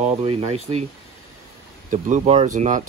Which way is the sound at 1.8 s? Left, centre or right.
Right.